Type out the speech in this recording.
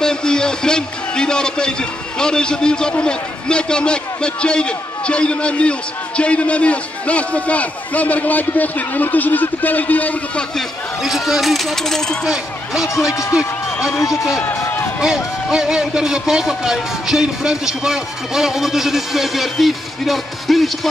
Die Drent die daar opeens zit. Daar is het Niels Appermont. Nek aan nek met Jaden. Jaden en Niels. Jaden en Niels naast elkaar. Gaan daar gelijk de bocht in. Ondertussen is het de Belg die overgepakt heeft. Is het Niels Appermont op 5. Laatste rechte stuk. En is het... Oh, daar is een valpartij. Jaden Brent is gevallen. Ondertussen is 2.14 die naar Billy.